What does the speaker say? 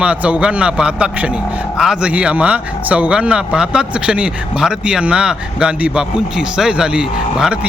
चौघांना पाहता क्षणी, आजही आम्हा चौघांना पाहताच क्षणी भारतीयांना गांधी बापूंची सय झाली. भारतीय.